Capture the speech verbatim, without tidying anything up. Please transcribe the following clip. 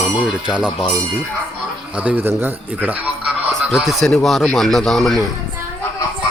ఇక్కడ చాలా బాగుంది. అదేవిధంగా ఇక్కడ ప్రతి శనివారం అన్నదానము.